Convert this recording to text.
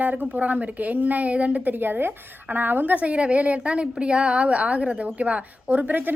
எல்லாருக்கும் பொறாம இருக்குது, என்ன ஏதுன்னு தெரியாது. ஆனால் அவங்க செய்கிற வேலையில் தான் இப்படியா ஆகுறது. ஓகேவா? ஒரு பிரச்சனை.